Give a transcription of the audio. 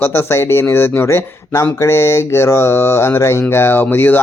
Side ಏನಿರ್ತೈತಿ ನೋಡ್ರಿ, ನಮ್ಮ ಕಡೆ ಅಂದ್ರೆ ಹಿಂಗ ಮದುವೆದು.